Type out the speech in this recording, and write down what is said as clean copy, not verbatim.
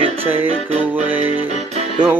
You take away.